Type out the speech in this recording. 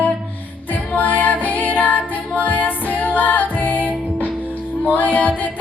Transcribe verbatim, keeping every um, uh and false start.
Ти моя віра, ти моя сила, ти моя дитина.